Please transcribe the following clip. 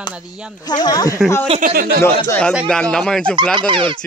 Anadillando. No, andamos enchuflando, dijo el.